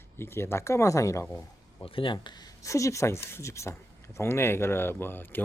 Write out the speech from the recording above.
이게 나카마상이라고 뭐 그냥 수집상 있어, 수집상. 동네에 그런 뭐.